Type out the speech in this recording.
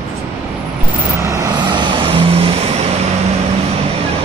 (no speech)